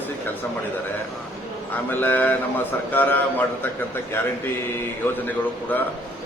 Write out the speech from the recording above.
ಕೆಲಸ ಮಾಡಿದ್ದಾರೆ. ಆಮೇಲೆ ನಮ್ಮ ಸರ್ಕಾರ ಮಾಡಿರ್ತಕ್ಕಂಥ ಗ್ಯಾರಂಟಿ ಯೋಜನೆಗಳು ಕೂಡ.